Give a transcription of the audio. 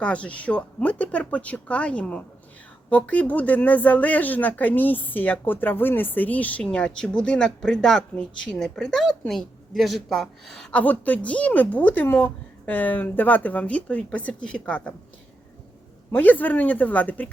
Каже, що ми тепер почекаємо, поки буде незалежна комісія, котра винесе рішення, чи будинок придатний, чи непридатний для житла. А от тоді ми будемо давати вам відповідь по сертифікатам. Моє звернення до влади.